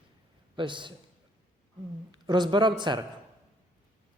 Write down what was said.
Ось розбирав церкву.